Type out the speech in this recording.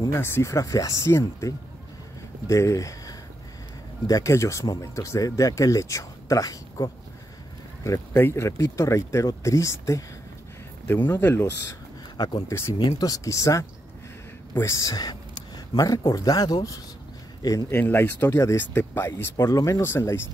Una cifra fehaciente de aquellos momentos, de aquel hecho trágico, repito, reitero, triste, de uno de los acontecimientos quizá, pues, más recordados en la historia de este país, por lo menos en la